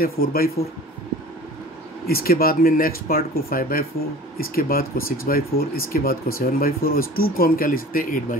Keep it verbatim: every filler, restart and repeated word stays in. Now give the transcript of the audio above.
हैं four by four, इसके बाद में नेक्स्ट पार्ट को five by four, इसके बाद को six by four, इसके बाद को seven by four और इस टू को हम क्या लिख सकते हैं एट बाई।